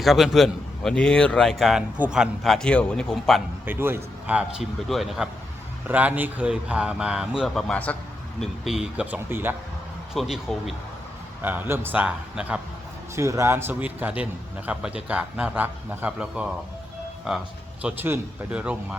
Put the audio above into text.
ครับเพื่อนๆ วันนี้รายการผู้พันพาเที่ยว วันนี้ผมปั่นไปด้วยพาชิมไปด้วยนะครับ ร้านนี้เคยพามาเมื่อประมาณสัก 1 ปีเกือบ 2 ปีแล้ว ช่วงที่โควิด เริ่มซานะครับ ชื่อร้านสวีทการ์เด้นนะครับบรรยากาศน่ารักนะครับ แล้วก็ สดชื่นไปด้วยร่มไม้